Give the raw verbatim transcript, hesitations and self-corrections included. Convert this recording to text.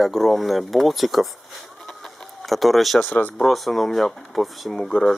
Огромная болтиков, которая сейчас разбросана у меня по всему гаражу.